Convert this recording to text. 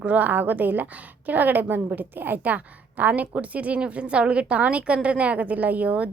Grow ಆಗೋದೇ ಇಲ್ಲ, ಕೆಳಗಡೆ ಬಂದುಬಿಡುತ್ತೆ ಆಯಿತಾ. ಟಾನಿಕ್ ಕುಡಿಸಿದ್ದೀನಿ ಫ್ರೆಂಡ್ಸ್, ಅವಳಿಗೆ ಟಾನಿಕ್ ಅಂದ್ರೇ ಆಗೋದಿಲ್ಲ. ಅಯ್ಯೋ.